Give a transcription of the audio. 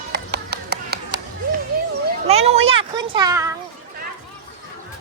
แม่หนูอยากขึ้นช้าง